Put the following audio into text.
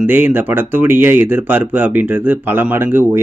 இந்த படத்துடைய எதிர்பார்ப்பு அப்படின்றது பல மடங்கு.